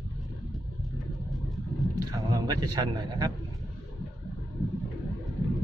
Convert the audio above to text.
ทางลงก็จะชันหน่อยนะครับ